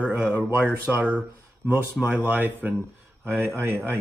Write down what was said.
Wire solder most of my life, and I